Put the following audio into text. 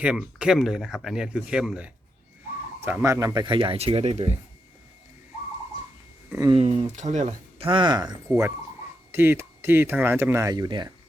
เข้มเข้มเลยนะครับ อันนี้คือเข้มเลย สามารถนำไปขยายเชื้อได้เลย เขาเรียกอะไร ถ้าขวด ที่ทางร้านจำหน่ายอยู่เนี่ย